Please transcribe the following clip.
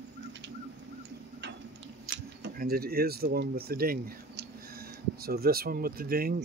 And it is the one with the ding. So this one with the ding